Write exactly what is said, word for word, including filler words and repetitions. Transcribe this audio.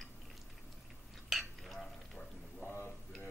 Yeah, I fucking love this.